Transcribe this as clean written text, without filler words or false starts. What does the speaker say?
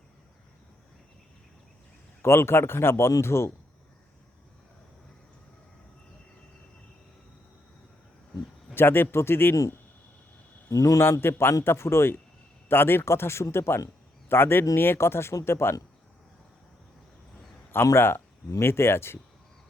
কলকারখানা বন্ধ, যাদের প্রতিদিন নুন আনতে পান্তা ফুরোয়, তাদের কথা শুনতে পান? তাদের নিয়ে কথা শুনতে পান? আমরা মেতে আছি।